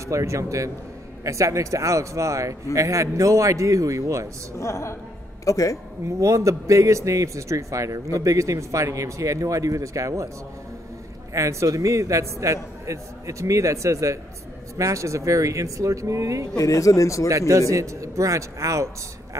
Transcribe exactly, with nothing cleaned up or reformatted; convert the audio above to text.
Player jumped in and sat next to Alex Vai mm. and had no idea who he was. Okay. One of the biggest names in Street Fighter, one of the biggest names in fighting games. He had no idea who this guy was. And so to me, that's that. It's it, to me that says that Smash is a very insular community. It is an insular that community. Doesn't branch out.